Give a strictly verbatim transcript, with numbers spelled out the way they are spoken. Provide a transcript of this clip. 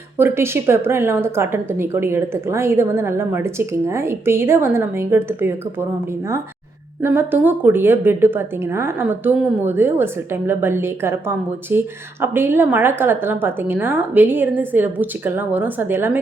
ஒரு டிஷ்யூ பேப்பரும் எல்லாம் வந்து காட்டன் துணி கூட எடுத்துக்கலாம். இதை வந்து நல்லா மடிச்சுக்குங்க. இப்போ இதை வந்து நம்ம எங்கே எடுத்துகிட்டு போய் வைக்க போகிறோம் அப்படின்னா, நம்ம தூங்கக்கூடிய பெட்டு பார்த்திங்கன்னா நம்ம தூங்கும்போது ஒரு சில டைமில் பல்லி, கரப்பாம்பூச்சி, அப்படி இல்லை மழை காலத்தெல்லாம் பார்த்திங்கன்னா வெளியே இருந்து சில பூச்சிக்கள்லாம் வரும். ஸோ அது எல்லாமே.